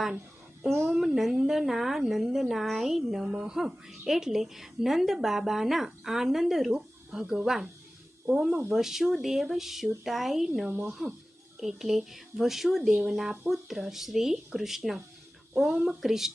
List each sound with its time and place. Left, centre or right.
0.6 s a woman's voice: centre
8.7 s a woman's voice: centre
10.7 s speech: right
11.6 s a woman's voice: centre